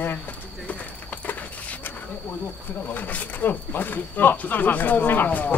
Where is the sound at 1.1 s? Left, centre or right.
Left.